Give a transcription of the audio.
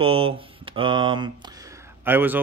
I was